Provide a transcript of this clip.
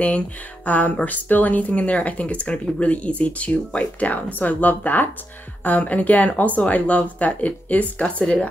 Or spill anything in there, I think it's going to be really easy to wipe down. So I love that. And again, also I love that it is gusseted.